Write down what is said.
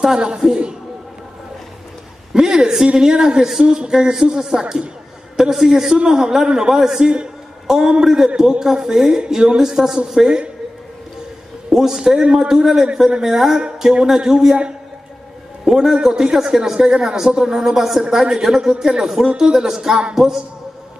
Está la fe? Mire, si viniera Jesús, porque Jesús está aquí, pero si Jesús nos hablara, nos va a decir: hombre de poca fe, ¿y dónde está su fe? Usted es más dura la enfermedad que una lluvia. Unas goticas que nos caigan a nosotros no nos va a hacer daño. Yo no creo que los frutos de los campos.